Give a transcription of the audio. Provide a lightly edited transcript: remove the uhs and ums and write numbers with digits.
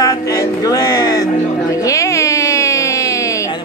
And Glenn. Oh, yay!